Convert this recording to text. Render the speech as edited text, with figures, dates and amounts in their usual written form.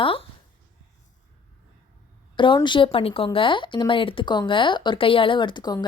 Round shape பண்ணிக்கோங்க. இந்த மாதிரி எடுத்துக்கோங்க. ஒரு கையளவு எடுத்துக்கோங்க.